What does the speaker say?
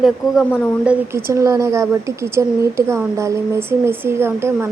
ఎక్కువగా మనం ఉండేది కిచెన్లోనే కాబట్టి కిచెన్ నీట్గా ఉండాలి. మెస్సీ మెస్సీగా ఉంటే.